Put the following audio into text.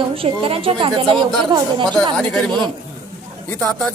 शेतकऱ्यांच्या कांद्याला योग्य भाव देण्याची मागणी केली आहे. इथं आता.